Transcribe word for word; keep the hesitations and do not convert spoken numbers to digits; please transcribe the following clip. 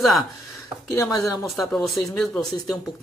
Queria mais era mostrar pra vocês mesmo, pra vocês terem um pouquinho.